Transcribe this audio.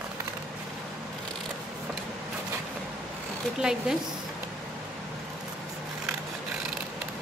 Cut it like this.